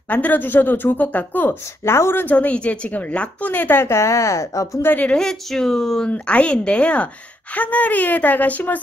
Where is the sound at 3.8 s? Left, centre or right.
Left.